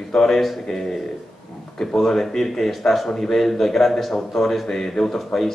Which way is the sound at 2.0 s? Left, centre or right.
Centre.